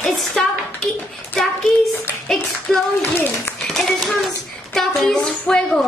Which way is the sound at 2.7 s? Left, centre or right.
Centre.